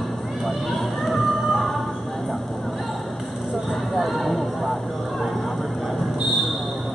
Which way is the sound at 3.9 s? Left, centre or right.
Centre.